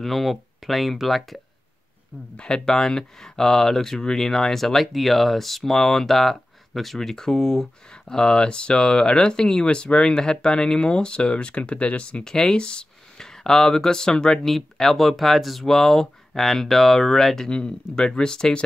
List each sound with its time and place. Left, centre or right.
0.0 s speech: centre
2.3 s speech: left
12.3 s speech: centre
14.5 s speech: centre
17.5 s speech: left